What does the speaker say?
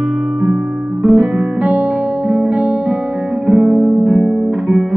(no speech)